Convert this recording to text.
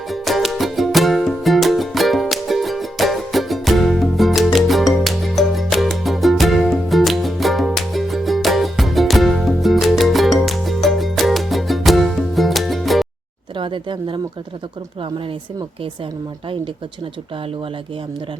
తర్వాత అయితే అందరం ఒకరి తర్వాత ఒకరు పాములు అనేసి మొక్కేసాయి అనమాట. ఇంటికి వచ్చిన చుట్టాలు అలాగే అందరూ.